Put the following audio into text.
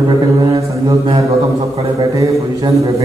बैठे हुए हैं, संजोत मेहर, गौतम सब खड़े बैठे पोजीशन।